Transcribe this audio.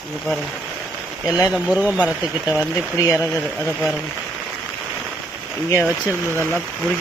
இங்கே பாருங்கள், எல்லாம் இந்த முருங்கை மரத்துக்கிட்ட வந்து இப்படி இறங்குது. அதை பாருங்கள், இங்கே வச்சுருந்ததெல்லாம்.